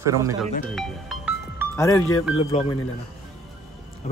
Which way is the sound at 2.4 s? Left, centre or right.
Left.